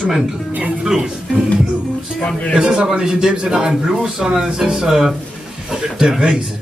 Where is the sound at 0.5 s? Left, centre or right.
Right.